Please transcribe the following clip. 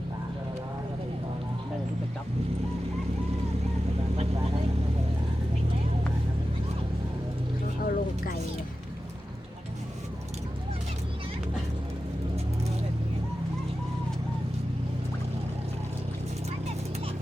เอาลงไก่